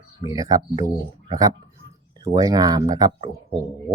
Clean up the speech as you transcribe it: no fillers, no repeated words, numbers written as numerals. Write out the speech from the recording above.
นี่นะครับดูนะครับ สวยงามนะครับโอ้โห